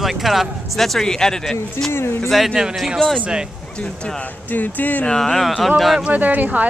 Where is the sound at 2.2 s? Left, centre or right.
Centre.